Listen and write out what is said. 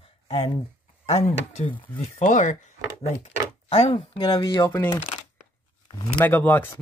And to before, like, I'm gonna be opening Megabloks